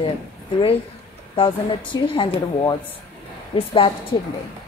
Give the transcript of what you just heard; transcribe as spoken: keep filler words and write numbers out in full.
three thousand two hundred watts, respectively.